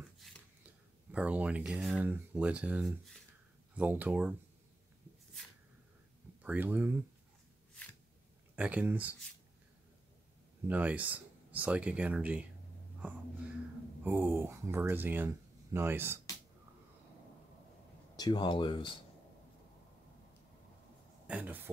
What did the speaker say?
Purrloin again, Litten, Voltorb, Breloom, Ekans, nice, Psychic Energy. Huh. Ooh, Virizion, nice. Two holos and a full.